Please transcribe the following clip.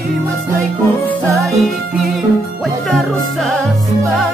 Maskaykusayki wayta rosaspa.